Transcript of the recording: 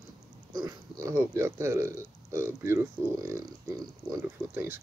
I hope y'all had a beautiful and wonderful Thanksgiving.